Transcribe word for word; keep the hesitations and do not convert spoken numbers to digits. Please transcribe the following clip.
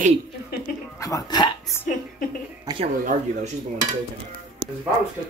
How about that? I can't really argue though. She's the one cooking it. Because if I was cooking.